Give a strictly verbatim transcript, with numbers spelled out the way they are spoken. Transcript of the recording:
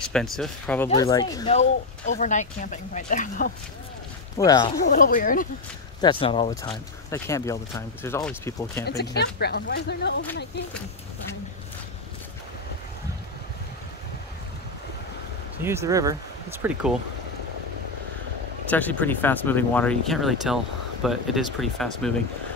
Expensive, probably like Does say no overnight camping right there though. Well, Seems a little weird. That's not all the time. That can't be all the time because there's always people camping It's a here. Campground. Why is there no overnight camping sign? So here's the river. It's pretty cool. It's actually pretty fast moving water. You can't really tell, but it is pretty fast moving.